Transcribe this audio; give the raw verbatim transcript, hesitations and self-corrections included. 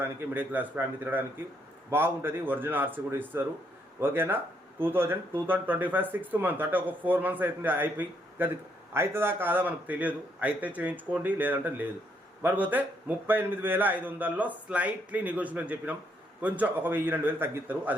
Middle class family తిరగడానికి బాగుంటుంది. Original RC కూడా ఇస్తారు, ఓకేనా? Two thousand two thousand twenty five sixth month, అంటే ఒక ఫోర్ మంత్స్ అవుతుంది అయిపోయి. అది అవుతుందా కాదా మనకు తెలియదు. అయితే చేయించుకోండి, లేదంటే లేదు. మరి పోతే ముప్పై ఎనిమిది వేల ఐదు వందల్లో స్లైట్లీ నెగోషియబుల్ అని చెప్పినాం. కొంచెం ఒక వెయ్యి రెండు వేలు తగ్గిస్తారు. అది.